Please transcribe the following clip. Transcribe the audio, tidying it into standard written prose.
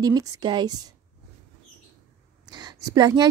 Di mix guys. Sebelahnya.